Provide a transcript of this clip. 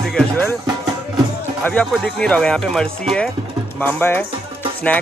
As well. अभी आपको दिख नहीं रहा होगा, यहाँ पे मर्सी है, माम्बा है, स्नैक।